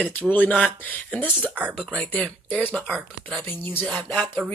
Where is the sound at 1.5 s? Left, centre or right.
Right.